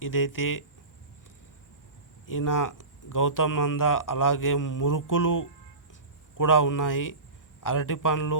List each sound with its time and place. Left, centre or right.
0.0 s speech: left
2.2 s speech: left